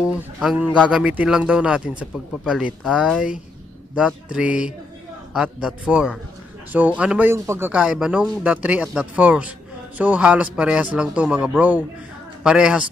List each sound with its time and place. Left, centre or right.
0.0 s a man's voice: centre